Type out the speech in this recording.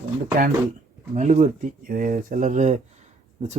வந்து கேண்டில், மெழுகுவர்த்தி. இது சிலர் இந்த.